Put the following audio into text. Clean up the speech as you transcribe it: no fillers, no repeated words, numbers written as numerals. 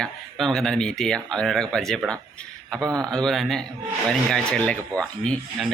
അപ്പോൾ നമുക്ക് എന്തായാലും മീറ്റ് ചെയ്യാം, അവരോടൊക്കെ പരിചയപ്പെടാം. അപ്പോൾ അതുപോലെ തന്നെ വരും കാഴ്ചകളിലേക്ക് പോവാം. ഇനി രണ്ട്.